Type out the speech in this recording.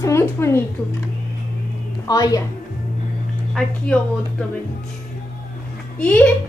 É muito bonito. Olha. Aqui, ó, o outro também. E